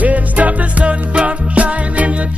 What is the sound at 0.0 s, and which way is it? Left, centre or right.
Music, right.